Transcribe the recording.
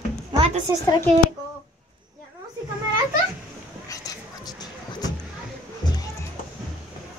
Мојата сестра ќе го ја носи камерата. Ајде, оди ти, оди. Оди, ајде.